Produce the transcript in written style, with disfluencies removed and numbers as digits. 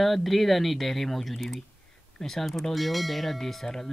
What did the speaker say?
درې دانې دایرې موجودې وي. مثال په ډول یو دایره دې سره.